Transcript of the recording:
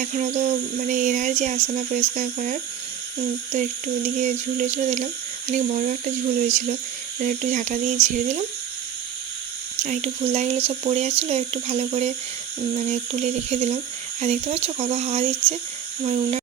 এখন অত মানে এনার্জি আসে না পরিষ্কার করার। তো একটু ওদিকে ঝুল হয়েছিলো দেখলাম, অনেক বড় একটা ঝুল হয়েছিলো, একটু ঝাঁটা দিয়ে ঝেড়ে দিলাম। আর একটু ফুলদানিগুলো সব পড়ে যাচ্ছিলো, একটু ভালো করে মানে তুলে রেখে দিলাম। আর দেখতে পাচ্ছ কত হাওয়া দিচ্ছে আমার রুমটা।